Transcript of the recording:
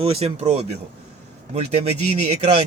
8 пробігу. Мультимедійний екран.